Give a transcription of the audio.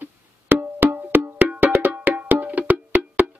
(no speech)